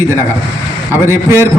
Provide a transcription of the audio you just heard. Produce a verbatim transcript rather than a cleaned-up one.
திலகர். அவர் எப்பேர்.